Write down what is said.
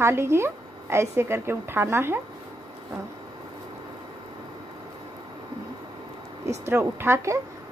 लीजिए, ऐसे करके उठाना है, इस तरह उठा के।